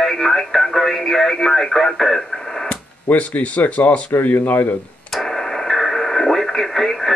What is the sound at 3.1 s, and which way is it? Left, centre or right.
Speech, left.